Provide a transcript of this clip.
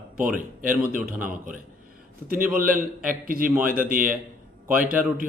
পরে, এর মধ্যে ওঠানামা করে। তো তিনি বললেন, 1 কেজি ময়দা দিয়ে কয়টা রুটি?